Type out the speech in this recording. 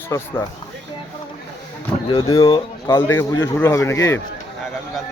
সস্তা। যদিও কাল থেকে পুজো শুরু হবে নাকি?